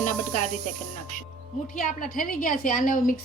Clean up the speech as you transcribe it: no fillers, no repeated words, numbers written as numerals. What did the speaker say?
એના બટકા આ રીતે કરી નાખશું. મુઠિયા આપણા ઠરી ગયા છે, આને હવે મિક્સ.